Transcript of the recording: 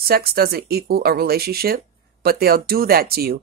Sex doesn't equal a relationship, but they'll do that to you.